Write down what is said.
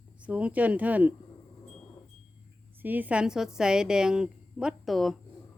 สูงเจิ้นเทิน สีสันสดใสแดงเบิดโต